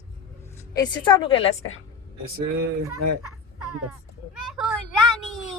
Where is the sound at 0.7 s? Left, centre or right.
Centre.